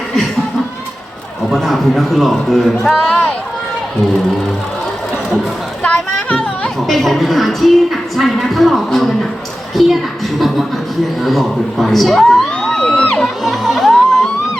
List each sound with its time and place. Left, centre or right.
1.5 s speech: centre
5.8 s speech: left
6.3 s music: centre
6.8 s speech: centre
11.2 s speech: centre
13.4 s music: centre